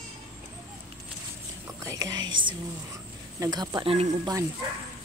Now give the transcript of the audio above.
Dagko kay guys. So, naghapa na ning uban.